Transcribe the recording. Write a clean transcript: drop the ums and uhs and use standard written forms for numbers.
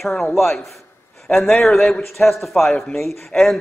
Eternal life. And they are they which testify of me, and